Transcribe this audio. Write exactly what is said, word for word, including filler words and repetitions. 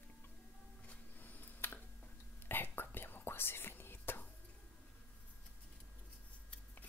Ecco, abbiamo quasi finito.